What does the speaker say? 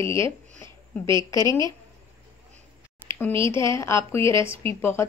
लिए बेक करेंगे। उम्मीद है आपको ये रेसिपी बहुत।